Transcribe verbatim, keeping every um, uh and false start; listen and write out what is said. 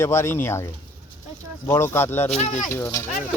পারিনি আগে। বড় কাতলা রুই গেছে অনেক।